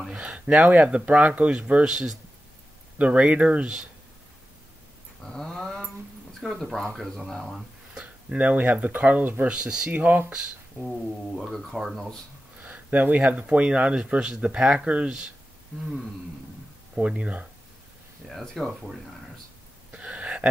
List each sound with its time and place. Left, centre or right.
0.1 s speech: centre
1.9 s speech: centre
3.0 s speech: centre
5.2 s dog: centre
6.6 s speech: centre
8.0 s speech: right
10.8 s speech: centre
12.5 s speech: right
16.9 s speech: centre
18.2 s speech: centre
20.0 s a sound: centre